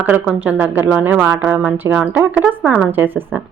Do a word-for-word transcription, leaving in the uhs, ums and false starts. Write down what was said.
అక్కడ కొంచెం దగ్గరలోనే వాటర్ మంచిగా ఉంటే అక్కడ స్నానం చేసేసాం.